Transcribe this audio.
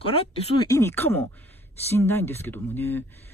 からって、そういう意味かもしんないんですけどもね。